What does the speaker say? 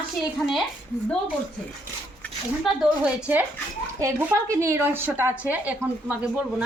মাসি এখানে দোল করছে, এখানটা দোল হয়েছে। এই গোপালকে নিয়ে রহস্যটা আছে, এখন তোমাকে বলবো না।